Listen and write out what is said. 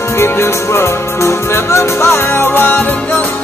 In this world could never buy what it.